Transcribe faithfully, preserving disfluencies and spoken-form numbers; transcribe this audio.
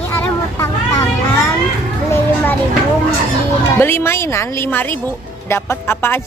Ada mau tangan beli lima ribu, beli Beli mainan lima ribu dapat apa aja?